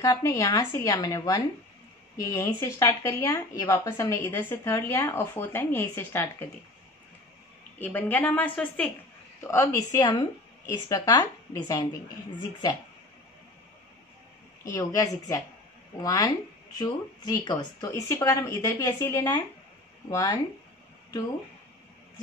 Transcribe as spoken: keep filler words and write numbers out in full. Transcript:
आपने यहाँ से लिया मैंने वन, ये यहीं से स्टार्ट कर लिया, ये वापस हमने इधर से थर्ड लिया और फोर्थ लाइन यहीं से स्टार्ट कर दी। ये बन गया ना हमारा स्वस्तिक। तो अब इसे हम इस प्रकार डिजाइन देंगे, जिगजैग। ये हो गया zigzag, one two three curves. तो इसी प्रकार हम इधर भी ऐसे ही लेना है, वन टू।